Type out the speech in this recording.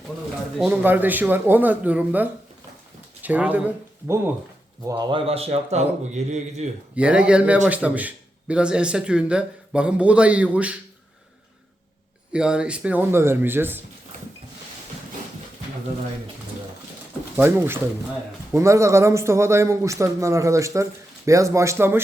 Onun kardeşi var. Onun kardeşi var. O ne durumda? Çevirdi Abi, mi? Bu mu? Bu havayı başı yaptı abi, bu geliyor gidiyor. Ama Yere gelmeye göçük başlamış. Biraz ense tüyünde. Bakın bu da iyi kuş. Yani ismini onu da vermeyeceğiz. Burada da aynı küme. Dayımın kuşları mı? Aynen. Bunlar da Kara Mustafa dayımın kuşlarından arkadaşlar. Beyaz başlamış.